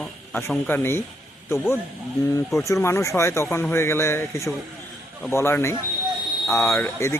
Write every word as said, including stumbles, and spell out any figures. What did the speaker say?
আশঙ্কা নেই। তবুও প্রচুর মানুষ হয়, তখন হয়ে গেলে কিছু বলার নেই। আর এদিক।